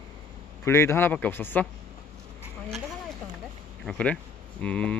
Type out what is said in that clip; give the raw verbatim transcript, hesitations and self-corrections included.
Blade 하나밖에 없었어? 아닌데, 하나 있었는데? 아, 그래? 음.